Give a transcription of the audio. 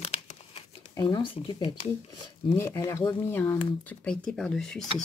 Et non, c'est du papier. Mais elle a remis un truc pailleté par-dessus. C'est